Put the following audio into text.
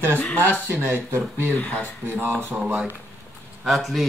The Machinator build has been also like at least